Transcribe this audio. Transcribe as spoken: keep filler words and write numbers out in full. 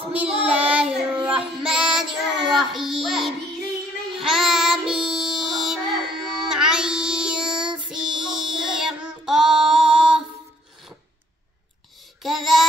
بسم الله الرحمن الرحيم. حاميم عين سين قاف. كذا.